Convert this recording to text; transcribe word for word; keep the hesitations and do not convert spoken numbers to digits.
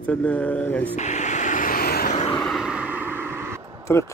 العيسى. الطريق.